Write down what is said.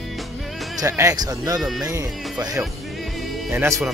to ask another man for help. And that's what I'm